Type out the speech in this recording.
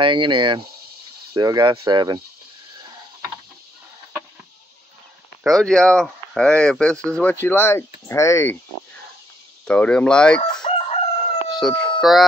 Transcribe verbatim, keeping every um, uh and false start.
Hanging in. Still got seven. Told y'all, hey, if this is what you like, hey, throw them likes, subscribe.